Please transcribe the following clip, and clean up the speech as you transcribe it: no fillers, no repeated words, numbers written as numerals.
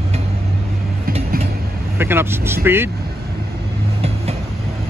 Picking up some speed.